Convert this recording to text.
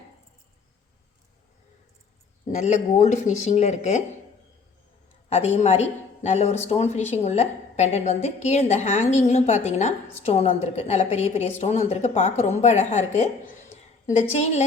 நல்ல கோல்டு ஃபினிஷிங்கில் இருக்குது. அதே மாதிரி நல்ல ஒரு ஸ்டோன் ஃபினிஷிங் உள்ள பெண்டன்ட் வந்து கீழே இந்த ஹேங்கிங்லும் பார்த்தீங்கன்னா ஸ்டோன் வந்திருக்கு. நல்ல பெரிய பெரிய ஸ்டோன் வந்திருக்கு. பார்க்க ரொம்ப அழகாக இருக்குது. இந்த செயினில்.